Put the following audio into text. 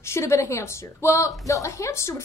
Should have been a hamster. Well, no, a hamster would